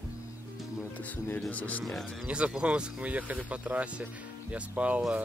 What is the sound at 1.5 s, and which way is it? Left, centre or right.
Speech, left.